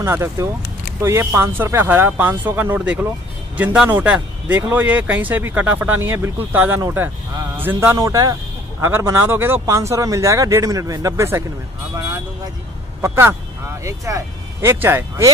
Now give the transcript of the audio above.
बना सकते हो। तो ये 500 रुपये हरा 500 का नोट देख लो, जिंदा नोट है, देख लो, ये कहीं से भी कटा फटा नहीं है, बिल्कुल ताज़ा नोट है, जिंदा नोट है। अगर बना दोगे तो 500 रुपये मिल जाएगा 1.5 मिनट में, 90 सेकंड में। हाँ, बना दूंगा जी। पक्का? हाँ, एक चाय। एक चाय।